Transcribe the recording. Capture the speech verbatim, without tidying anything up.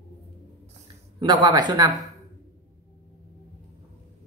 Chúng ta qua bài số năm.